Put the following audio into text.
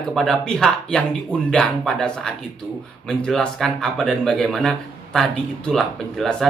Kepada pihak yang diundang pada saat itu menjelaskan apa dan bagaimana. Tadi itulah penjelasan.